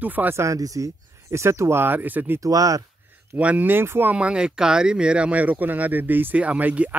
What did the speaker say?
Tu fu a sani disi, is het waar, is het niet waar? Wan nen fu wan man e kari, mi yere a man e wroko nanga den DC, a man e gi